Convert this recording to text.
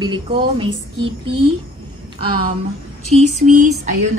Bili ko, may Skippy, Cheese Whiz, ayun.